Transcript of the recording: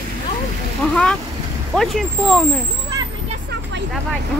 Ага, очень полный. Ну ладно, я сам пойду. Давай.